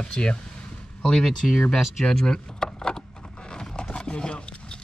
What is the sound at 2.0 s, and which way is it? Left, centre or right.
Vehicle, centre.